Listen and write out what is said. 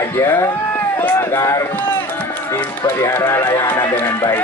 Aja agar dipelihara layanan dengan baik.